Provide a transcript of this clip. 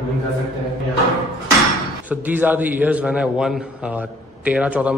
कर सकते हैं। So these are the years when I won 13-14।